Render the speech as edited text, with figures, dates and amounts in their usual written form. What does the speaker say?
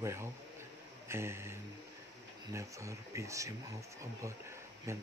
Well and never be ashamed of about.